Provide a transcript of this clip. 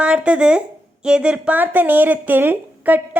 பார்த்தது எதிர்பார்த்த நேரத்தில்.